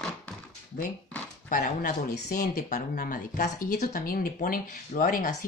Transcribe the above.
¿Ven? Para un adolescente, para una ama de casa. Y esto también le ponen, lo abren así.